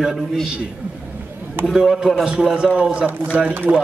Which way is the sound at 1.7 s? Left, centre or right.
Centre.